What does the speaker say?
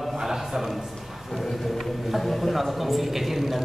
على حسب المصلحة. قد قلنا لكم في كثير من.